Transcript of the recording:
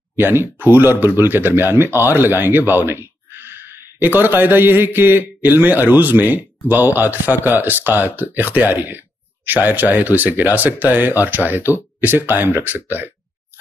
यानी फूल और बुलबुल के दरमियान में और लगाएंगे, वाव नहीं। एक और कायदा यह है कि इल्म अरूज़ में वाव आतिफा का इस्क़ात इख्तियारी है। शायर चाहे तो इसे गिरा सकता है और चाहे तो इसे कायम रख सकता है।